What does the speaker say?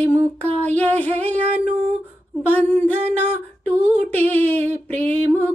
का यह अनुबंध ना टूटे, प्रेम।